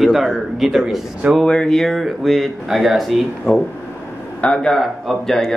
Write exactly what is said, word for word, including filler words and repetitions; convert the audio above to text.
Guitar, guitarist. So we're here with Agassi. Oh. Aga of Jaiga.